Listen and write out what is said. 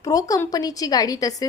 Pro कंपनीची गाडी तसेच.